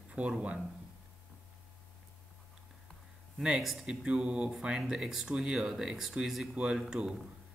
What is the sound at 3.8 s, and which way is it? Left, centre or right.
Speech, centre.